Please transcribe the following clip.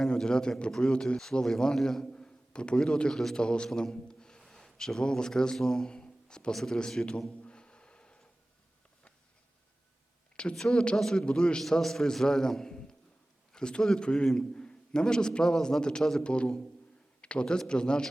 Уділяти, проповідувати Слово Євангелія, проповідувати Христа Господа, живого воскреслого Спасителя світу. Чи цього часу відбудуєш царство Ізраїля? Христос відповів їм: не ваша справа знати час і пору, що Отець призначив.